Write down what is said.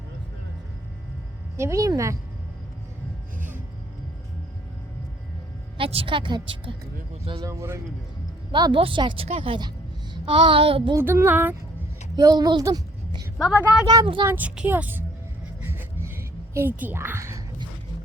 Ne bileyim ben. Hadi çıkak, hadi çıkak. Direkt otelden buraya geliyor. Baba boş yer, çıkak hadi. Aa buldum lan. Yol buldum. Baba gel gel, buradan çıkıyoruz. Hadi ya.